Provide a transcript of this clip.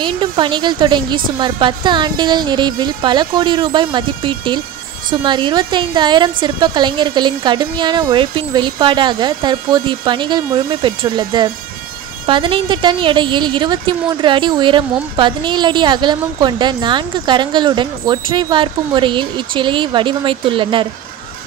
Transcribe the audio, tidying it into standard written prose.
மீண்டும் பணிகள் தொடங்கி சுமார் 10 ஆண்டுகள் நிறைவில் பல கோடி ரூபாய் மதிப்பீட்டில் சுமார் 25,000 சிற்ப கலைஞர்களின் கடுமையான உழைப்பின் வெளிப்பாடாக தற்போது இப்பணிகள் முழுமை பெற்றுள்ளது. 15 டன் எடையில் 23 அடி உயரமும் 17 அடி அகலமும் கொண்ட 4 கரங்களுடன் ஒற்றை வார்ப்பு முறையில் இச்சிலையை வடிவமைத்துள்ளனர்.